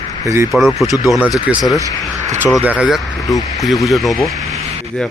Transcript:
এই যে এই পারেও প্রচুর দোকান আছে কেসারের। তো চলো দেখা যাক, একটু খুঁজে খুঁজে নেবো। এই যে।